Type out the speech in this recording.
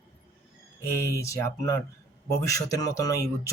এই যে আপনার ভবিষ্যতের মতন ওই।